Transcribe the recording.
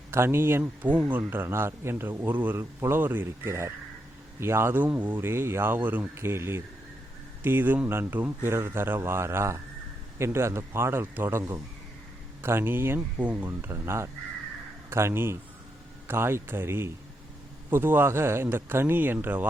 கணியன் பூங்குன்றனார் என்ற ஒருவர் புலவர் இருக்கிறார். யாதும் ஊரே யாவரும் கேளீர், தீதும் நன்றும் பிறர் தர வாரா என்று அந்த பாடல் தொடங்கும். கணியன் பூங்குன்றனார். கனி, காய்கறி. பொதுவாக இந்த கனி என்ற